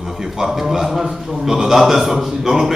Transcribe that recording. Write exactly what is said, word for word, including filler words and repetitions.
Vă fie foarte clar. Totodată, domnul